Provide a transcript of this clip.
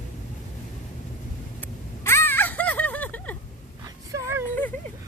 Sorry.